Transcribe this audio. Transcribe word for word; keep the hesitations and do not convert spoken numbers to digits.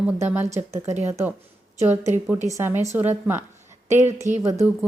મુદ્દામાલ જપ્ત કર્યો હતો. ચોર ત્રિપુટી સામે સુરતમાં તેરથી વધુ.